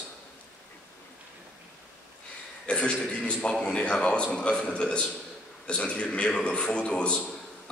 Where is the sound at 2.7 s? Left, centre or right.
Centre.